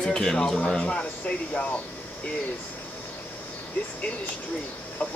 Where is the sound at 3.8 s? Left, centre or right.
Left.